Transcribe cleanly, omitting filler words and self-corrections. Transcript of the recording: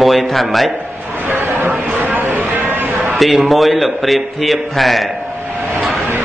1ថាម៉េច? ទី1 លោកប្រៀបធៀបថា